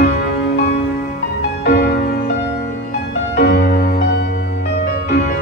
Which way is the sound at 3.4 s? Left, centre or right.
Left.